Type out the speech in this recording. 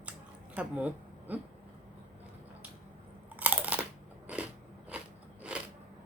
แคบหมู